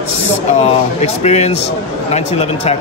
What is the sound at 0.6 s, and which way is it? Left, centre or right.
Speech, centre.